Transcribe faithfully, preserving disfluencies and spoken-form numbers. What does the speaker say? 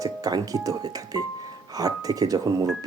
কাঙ্ক্ষিত হয়ে থাকে। হাট থেকে যখন মুরব্বী।